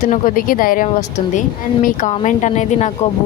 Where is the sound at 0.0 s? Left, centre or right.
Left.